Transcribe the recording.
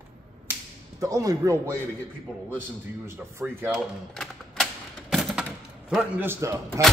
The only real way to get people to listen to you is to freak out and threaten just to pack.